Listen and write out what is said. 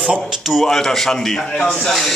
Vogt, du alter Schandi.